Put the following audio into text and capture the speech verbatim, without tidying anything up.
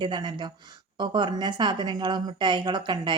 ഇതാണല്ലോ. അപ്പോൾ കുറഞ്ഞ സാധനങ്ങളും മിഠായികളൊക്കെ ഉണ്ടായി.